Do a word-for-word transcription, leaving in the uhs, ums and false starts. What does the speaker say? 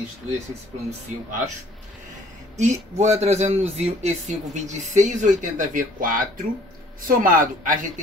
Studio, assim se pronuncia, eu acho. E vou trazendo no Xeon E cinco vinte e seis oitenta V quatro, somado a G T.